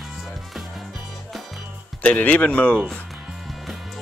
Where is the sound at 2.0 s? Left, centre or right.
Centre.